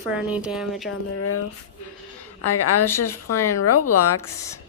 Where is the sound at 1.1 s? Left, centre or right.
Left.